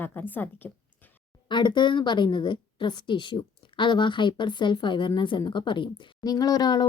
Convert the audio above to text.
ആക്കാൻ സാധിക്കും. അടുത്തതെന്ന് പറയുന്നത് ട്രസ്റ്റ് ഇഷ്യൂ അഥവാ hyper self awareness എന്നൊക്കെ പറയും. നിങ്ങളൊരാളോട്.